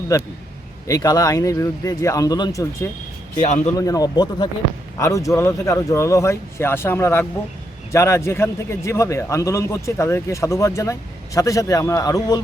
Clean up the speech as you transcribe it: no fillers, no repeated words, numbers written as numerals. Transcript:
ব্যাপী এই কালা আইনের বিরুদ্ধে যে আন্দোলন চলছে, সেই আন্দোলন যেন অব্যাহত থাকে, আরও জোরালো থেকে আরও জোরালো হয়, সে আশা আমরা রাখব। যারা যেখান থেকে যেভাবে আন্দোলন করছে তাদেরকে সাধুবাদ জানাই। সাথে সাথে আমরা আরও বলব।